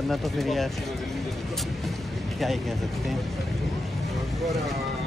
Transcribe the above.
ना तो फिर यार क्या ही कह सकते हैं।